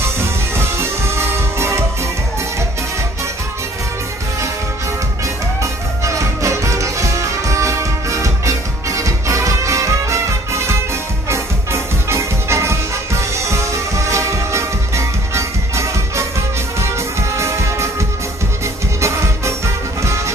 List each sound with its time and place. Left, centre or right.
0.0 s music: right
5.6 s music: right
18.9 s music: right